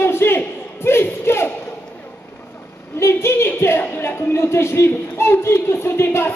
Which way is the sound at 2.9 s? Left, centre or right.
Left.